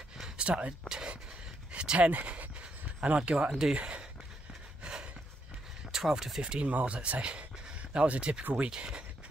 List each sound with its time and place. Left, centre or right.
0.2 s a sound: centre
0.8 s speech: centre
1.7 s a sound: right
3.0 s speech: right
4.8 s snort: centre
5.9 s speech: centre